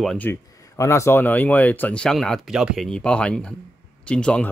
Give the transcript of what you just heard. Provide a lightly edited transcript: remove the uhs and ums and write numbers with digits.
玩具啊。那时候呢，因为整箱拿比较便宜，包含精装盒。